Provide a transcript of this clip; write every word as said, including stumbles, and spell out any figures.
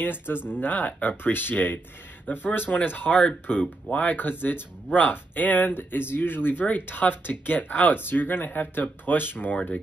Anus does not appreciate. The first one is hard poop. Why? Because it's rough and is usually very tough to get out, so you're gonna have to push more to